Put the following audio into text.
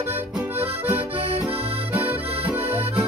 (no speech)